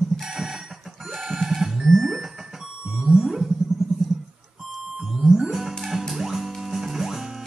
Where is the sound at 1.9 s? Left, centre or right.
Centre.